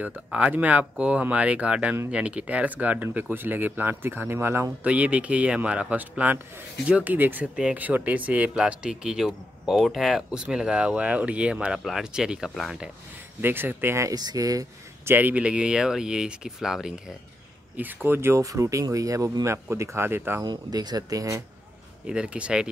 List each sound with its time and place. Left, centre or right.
0.0 s speech: centre
4.8 s speech: centre
12.4 s speech: centre
13.4 s speech: right
14.1 s speech: right
15.0 s speech: right; by 16.9 s centre
17.7 s speech: right
20.4 s speech: right
22.0 s speech: centre